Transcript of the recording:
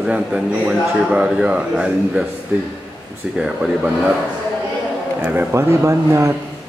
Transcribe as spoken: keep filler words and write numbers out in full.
Antonio Echevarria à l'université. Où c'est qu'elle n'avait pas des bonnes notes. Elle n'avait pas des bonnes notes.